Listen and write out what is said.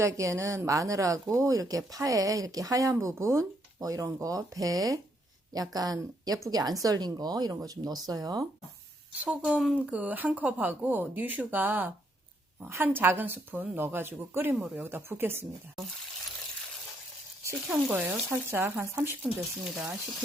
자기에는 마늘하고 이렇게 파에 이렇게 하얀 부분 뭐 이런 거, 배 약간 예쁘게 안 썰린 거 이런 거 좀 넣었어요. 소금 그 한 컵하고 뉴슈가 한 작은 스푼 넣어가지고 끓인 물을 여기다 붓겠습니다. 식힌 거예요. 살짝 한 30분 됐습니다.